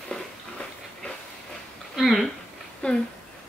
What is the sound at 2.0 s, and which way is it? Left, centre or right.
Speech, centre.